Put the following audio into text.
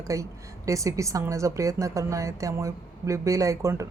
काही रेसिपी सांगण्याचा प्रयत्न करणार आहे, त्यामुळे बेल आयकॉन.